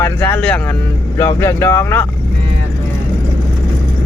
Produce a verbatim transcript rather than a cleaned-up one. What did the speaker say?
อนซะเรื่องอันดอกเรื่องดองเนาะ แม่นแม่น.